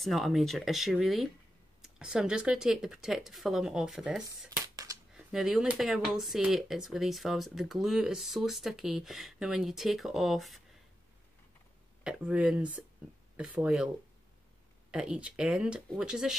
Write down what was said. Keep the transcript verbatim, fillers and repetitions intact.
It's not a major issue really. So I'm just going to take the protective film off of this. Now the only thing I will say is with these films, the glue is so sticky that when you take it off, it ruins the foil at each end, which is a